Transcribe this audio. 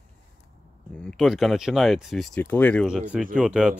Только начинает цвести. Клэри уже цветет и